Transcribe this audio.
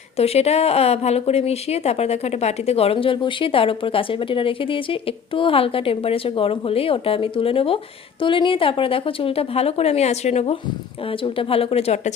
তো সেটা ভালো করে মিশিয়ে তারপর দেখো একটা বাটিতে গরম জল বসিয়ে তার উপর কাঁচের বাটিটা রেখে দিয়েছি। একটু হালকা টেম্পারেচার গরম হলেই ওটা আমি তুলে নেবো। তুলে নিয়ে তারপরে দেখো চুলটা ভালো করে আমি আঁচড়ে নেবো। চুলটা ভালো করে জটটা।